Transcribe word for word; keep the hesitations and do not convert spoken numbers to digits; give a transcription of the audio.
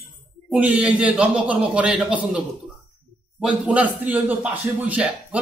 উনি এই যে ধর্মকর্ম করে এটা পছন্দ করতো না। ওনার স্ত্রী হয়তো পাশে বসে।